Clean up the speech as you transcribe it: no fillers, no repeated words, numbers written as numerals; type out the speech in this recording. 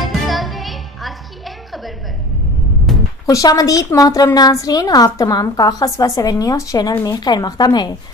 डालते हैं आज की अहम खबर पर। खुशामदीद मोहतरम नाज़रीन, आप तमाम का क़स्बा 7 न्यूज़ चैनल में खैर मकदम है।